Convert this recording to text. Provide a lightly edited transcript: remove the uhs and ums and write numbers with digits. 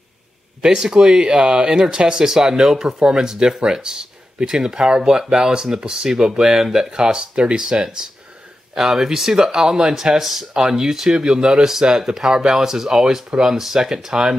Basically, in their test, they saw no performance difference between the PowerBalance and the placebo band that cost 30 cents. If you see the online tests on YouTube, you'll notice that the PowerBalance is always put on the second time.